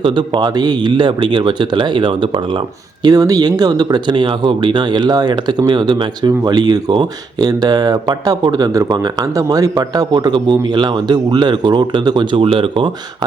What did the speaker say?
வந்து பாதையே இல்லை அப்படிங்கிற பட்சத்தில் இதை வந்து பண்ணலாம். இது வந்து எங்கே வந்து பிரச்சனையாகும் அப்படின்னா, எல்லா இடத்துக்குமே வந்து மேக்ஸிமம் வழி இருக்கும். இந்த பட்டா போட்டு தந்திருப்பாங்க. அந்த மாதிரி பட்டா போட்டிருக்க பூமியெல்லாம் வந்து உள்ளே இருக்கும், ரோட்லேருந்து கொஞ்சம் உள்ளே இருக்கும்.